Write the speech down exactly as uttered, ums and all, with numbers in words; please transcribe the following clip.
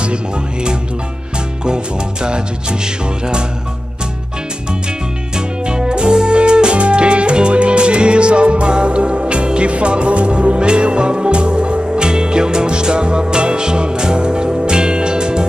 Morrendo com vontade de chorar. Quem foi o desalmado que falou pro meu amor que eu não estava apaixonado?